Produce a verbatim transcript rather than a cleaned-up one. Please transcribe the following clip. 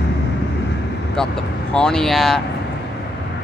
Got the Pontiac.